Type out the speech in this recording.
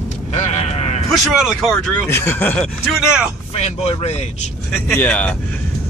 Push him out of the car, Drew. Do it now. Fanboy rage. Yeah.